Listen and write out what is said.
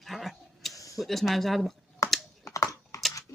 ꯈꯨꯠꯇ ꯁꯨꯃꯥꯏꯅ ꯆꯥꯗꯕ꯫